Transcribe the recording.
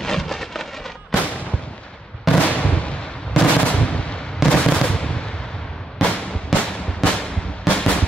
(no speech)